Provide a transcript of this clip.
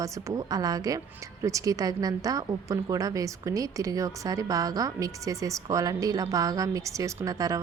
పసుపు అలాగే రుచికి తగినంత ఉప్పును కూడా వేసుకుని తిరిగి ఒకసారి బాగా మిక్స్ చేసేసుకోవాలండి. ఇలా బాగా మిక్స్ చేసుకున్న తర్వాత.